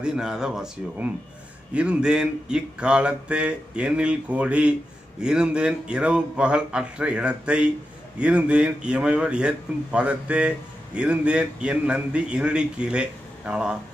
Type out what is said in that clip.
நாத வாசியோகம். இருந்தேன் இக்காலத்தே எண்ணில் கோடி, இருந்தேன் இரவு பகல் அற்ற இடத்தை, இருந்தேன் இமைவர் ஏத்தும் பதத்தே, இருந்தேன் என் நந்தி இருடி கீழே. அவ்வளோதான்.